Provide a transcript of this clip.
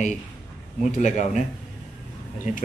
Aí, muito legal, né? A gente